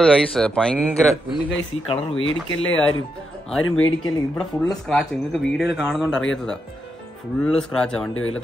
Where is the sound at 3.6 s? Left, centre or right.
Left.